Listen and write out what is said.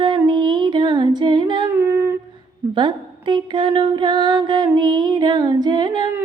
నీరాజనం, భక్తికనురాగ నీరాజనం.